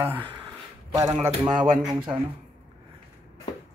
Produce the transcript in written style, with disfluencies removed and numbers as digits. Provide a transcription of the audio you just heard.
Parang lagmawan kung sa ano.